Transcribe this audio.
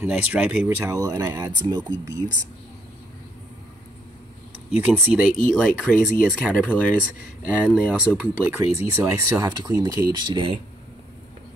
Nice dry paper towel, and I add some milkweed leaves. You can see they eat like crazy as caterpillars, and they also poop like crazy, so I still have to clean the cage today.